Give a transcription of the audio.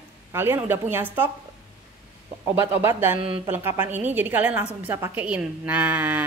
Kalian udah punya stok obat-obat dan perlengkapan ini, jadi kalian langsung bisa pakein. Nah,